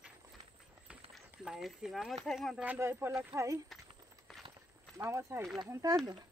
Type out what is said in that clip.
Vaya, si vamos a encontrando ahí por la calle, vamos a irla juntando.